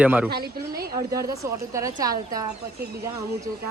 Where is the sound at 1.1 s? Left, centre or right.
Centre.